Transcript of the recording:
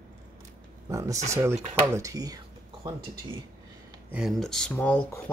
Not necessarily quality, but quantity. And small